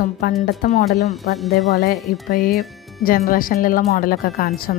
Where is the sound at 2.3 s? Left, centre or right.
Left.